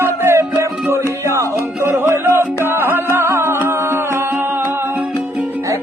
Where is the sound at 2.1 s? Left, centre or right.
Right.